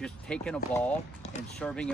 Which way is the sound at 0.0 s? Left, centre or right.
Centre.